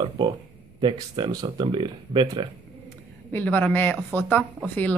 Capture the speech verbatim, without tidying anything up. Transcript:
På texten så att den blir bättre. Vill du vara med och fota och filma?